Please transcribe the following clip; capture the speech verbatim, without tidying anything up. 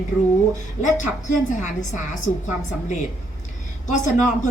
รู้ และขับเคลื่อนสถานศึกษาสู่ความสำเร็จ กศนอำเภอ.